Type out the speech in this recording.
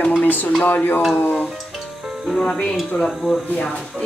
Abbiamo messo l'olio in una pentola a bordi alti.